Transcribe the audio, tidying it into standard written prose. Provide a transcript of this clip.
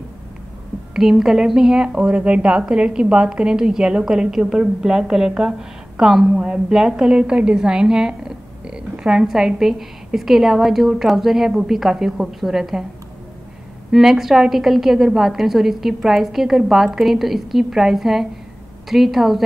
Cream colour में है और अगर डार्क कलर की बात करें तो येलो कलर के ऊपर ब्लैक कलर का काम हुआ है। ब्लैक कलर का डिज़ाइन है फ्रंट साइड पे। इसके अलावा जो ट्राउज़र है वो भी काफ़ी खूबसूरत है। नेक्स्ट आर्टिकल की अगर बात करें, सॉरी इसकी प्राइस की अगर बात करें तो इसकी प्राइस है 3000।